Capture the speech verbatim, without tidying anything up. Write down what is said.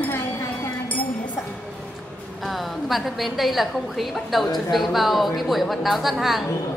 Hai hai hai ngu dễ sợ. À, các bạn thân mến, đây là không khí bắt đầu chuẩn bị vào cái buổi hoạt náo gian hàng.